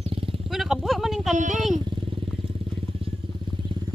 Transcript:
Uy, nakabuhi man ning kanding.